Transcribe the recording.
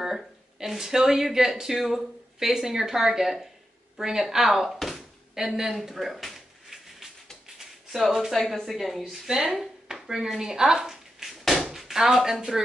Until you get to facing your target, bring it out and then through. So it looks like this again. You spin, bring your knee up, out and through.